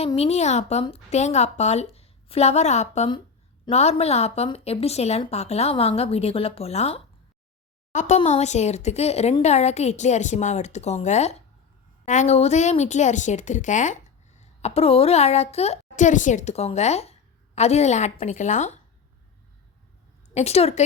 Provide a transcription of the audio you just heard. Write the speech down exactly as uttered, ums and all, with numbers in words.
Mini appam, தேங்காய் பால், flower appam, normal appam எப்படி செய்யலான்னு பார்க்கலாம். வாங்க வீடியோக்குள்ளே போகலாம். ஆப்பம் மாவை செய்கிறதுக்கு ரெண்டு அழகு இட்லி அரிசி மாவு எடுத்துக்கோங்க. நாங்கள் உதயம் இட்லி அரிசி எடுத்திருக்கேன். அப்புறம் ஒரு அழகு பச்சரிசி எடுத்துக்கோங்க, அதையும் இதில் ஆட் பண்ணிக்கலாம். நெக்ஸ்ட் ஒரு கை.